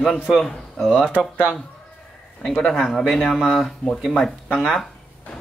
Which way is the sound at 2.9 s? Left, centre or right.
Centre.